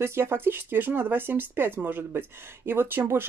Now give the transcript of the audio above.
То есть я фактически вяжу на 2,75, может быть. И вот чем больше